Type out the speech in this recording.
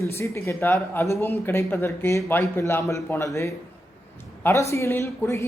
சீட்டு கேட்டார். அதுவும் கிடைப்பதற்கு வாய்ப்பில்லாமல் போனது. அரசியலில் குறுகிய